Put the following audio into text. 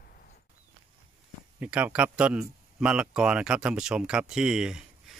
นี่ครับต้นมะละกอนะครับท่านผู้ชมครับที่